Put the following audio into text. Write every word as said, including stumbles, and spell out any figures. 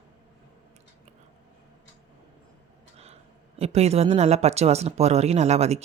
இப்போ இது வந்து நல்லா பச்சை வாசனை போகிற வரைக்கும் நல்லா வதக்கி.